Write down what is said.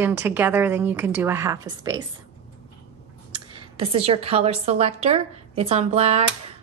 In together, then you can do a half a space. This is your color selector. It's on black.